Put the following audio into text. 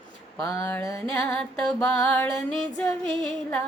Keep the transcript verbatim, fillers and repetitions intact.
पाळण्यात बाळ निजविला.